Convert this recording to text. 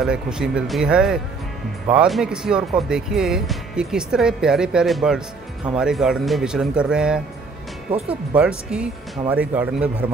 खुशी मिलती है। बाद में किसी और को आप देखिए ये किस तरह प्यारे प्यारे बर्ड्स हमारे गार्डन में विचरण कर रहे हैं। दोस्तों, बर्ड्स की हमारे गार्डन में भरमार।